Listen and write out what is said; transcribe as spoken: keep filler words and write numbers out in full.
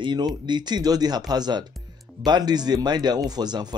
You know, the thing just dey haphazard. Bandits dey mind their own for Zamfara.